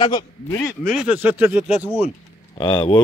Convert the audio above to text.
Мыри, мыри сэ тэтыун. А, о.